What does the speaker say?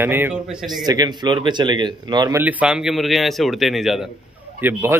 यानी second floor पे चले गए। नॉर्मली फार्म की मुर्गियां ऐसे उड़ते नहीं ज़्यादा। ये बहुत।